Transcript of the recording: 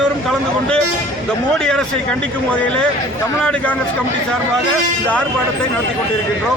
அனைவரும் கலந்து கொண்டு இந்த மோடி அரசை கண்டிக்கும் வகையிலே தமிழ்நாடு காங்கிரஸ் கமிட்டி சார்பாக இந்த ஆர்ப்பாட்டத்தை நடத்தி கொண்டிருக்கின்றோம்.